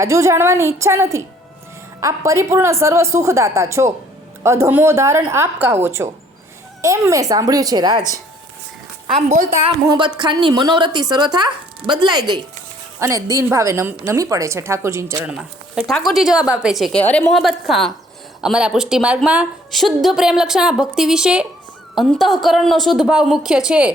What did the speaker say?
જાજુ જાણવાની ઈચ્છા નથી. આપ પરિપૂર્ણ સર્વ સુખદાતા છો. અધમો ધારણ આપ કહો છો એમ મેં સાંભળ્યું છે રાજ. આમ બોલતા મોહબ્બત ખાનની મનોવૃત્તિ સર્વથા બદલાઈ ગઈ અને દીન ભાવે નમી પડે છે ઠાકોરજીના ચરણમાં. ઠાકોરજી જવાબ આપે છે કે અરે મોહબ્બત ખાં, અમારા પુષ્ટિ માર્ગમાં શુદ્ધ પ્રેમ લક્ષણા ભક્તિ વિશે અંતઃકરણનો શુદ્ધ ભાવ મુખ્ય છે.